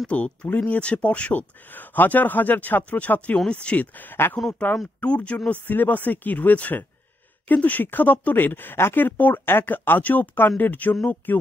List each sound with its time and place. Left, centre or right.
0.1 s speech: left
5.5 s speech: left